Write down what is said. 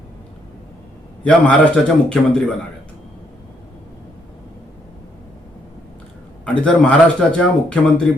या महाराष्ट्राच्या मुख्यमंत्री बनाव्यात. आणि जर महाराष्ट्राच्या मुख्यमंत्री